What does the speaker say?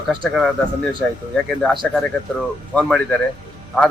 ಕಷ್ಟಕರವಾದ ಸನ್ನಿವೇಶ ಆಯಿತು. ಯಾಕೆಂದರೆ ಆಶಾ ಕಾರ್ಯಕರ್ತರು ಫೋನ್ ಮಾಡಿದ್ದಾರೆ.